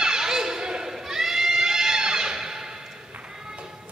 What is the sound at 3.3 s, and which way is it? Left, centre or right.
Music, centre.